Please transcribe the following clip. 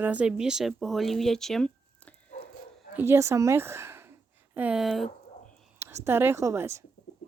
Рази більше поголів'я, чим є самих старих овець.